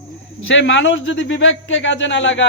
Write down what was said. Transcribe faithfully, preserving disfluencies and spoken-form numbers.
সেই মানুষ যদি বিবেককে কাজে না লাগায়।